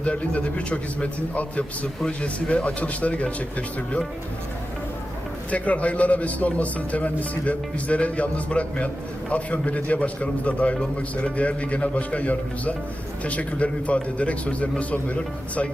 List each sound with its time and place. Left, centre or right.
0.0 s a man's voice: left
5.5 s a man's voice: left